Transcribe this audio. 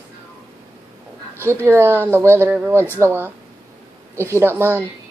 Keep your eye on the weather every once in a while, if you don't mind.